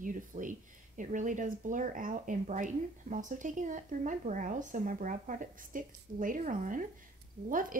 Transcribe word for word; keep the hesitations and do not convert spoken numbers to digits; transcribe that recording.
Beautifully. It really does blur out and brighten. I'm also taking that through my brows so my brow product sticks later on. Love it.